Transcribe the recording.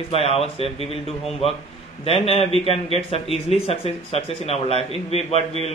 By ourselves, we will do homework, then we can get easily success in our life. If we but we will.